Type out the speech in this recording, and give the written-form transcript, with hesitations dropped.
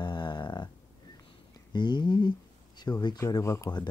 E deixa eu ver que hora eu vou acordar.